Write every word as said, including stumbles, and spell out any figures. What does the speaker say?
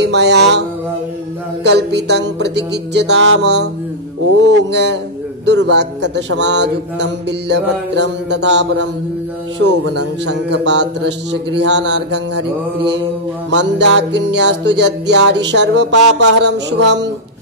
ময়া কল্পিতং প্রতিগিজ্যতাম। ওং দুর্বাক্ষত সমাযুক্तं বিল্লপত্রं তথা পরं শোভनं শঙ্খপাত্রশ্চ গৃহানার্ঘं হরিপ্রিয়ে। মন্দাকিন্যাস্তু যদ্যারি সর্বপাপহরं শুভम्।